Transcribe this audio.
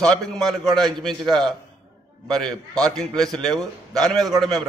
Shopping mall కూడా ఇంచుమించుగా మరి పార్కింగ్ ప్లేస్ లేవు. దాని మీద కూడా మేము.